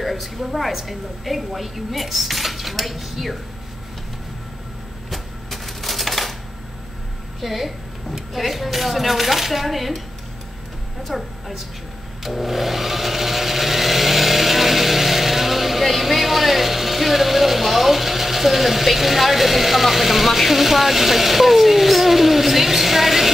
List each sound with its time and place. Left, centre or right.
0.0 s a woman's voice: centre
5.1 s typewriter: centre
7.4 s speech: centre
11.1 s speech: centre
12.2 s a sound: centre